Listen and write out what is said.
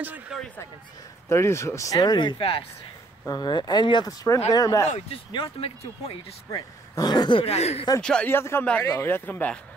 30 seconds. 30 is 30. And fast. Okay, and you have to sprint there and back. No, just you don't have to make it to a point. You just sprint. And try, you have to come back though. You have to come back.